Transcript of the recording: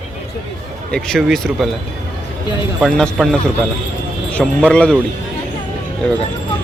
120 रुपयाला, 50-50 रुपयाला, 100ला जोडी. हे बघा.